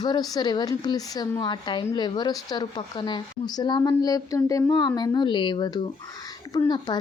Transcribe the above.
ఎవరు వస్తారు? ఎవరిని పిలుస్తాము? ఆ టైంలో ఎవరు వస్తారు పక్కనే? ముసలామెను లేపుతుంటేమో ఆమెమో లేవదు. ఇప్పుడు నా.